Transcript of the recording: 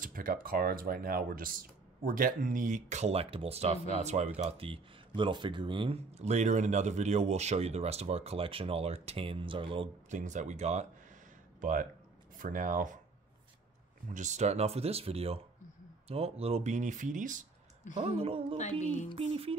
To pick up cards right now. We're getting the collectible stuff. That's why we got the little figurine. Later in another video, we'll show you the rest of our collection, all our tins, our little things that we got. But for now, we're just starting off with this video. Oh, little beanie feeties. Oh, little beanie feeties.